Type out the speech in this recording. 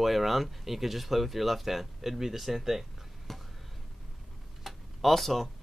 Way around, and you could just play with your left hand. It'd be the same thing. Also,